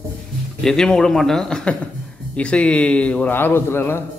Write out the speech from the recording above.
எதையுமே விட மாட்டேன். இசை ஒரு ஆர்வத்துலலாம்.